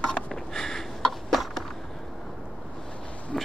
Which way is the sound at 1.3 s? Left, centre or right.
Centre.